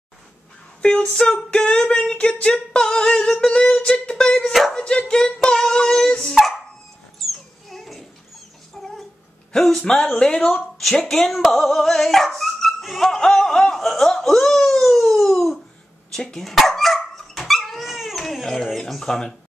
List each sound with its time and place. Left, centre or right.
0.8 s singing: left
3.8 s dog: centre
4.5 s speech: centre
4.7 s dog: centre
7.2 s a sound: centre
9.5 s dog: centre
10.9 s speech: centre
16.4 s dog: centre